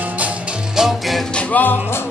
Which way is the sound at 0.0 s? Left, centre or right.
Right.